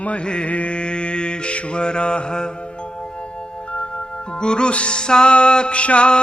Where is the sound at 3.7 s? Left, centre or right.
Left.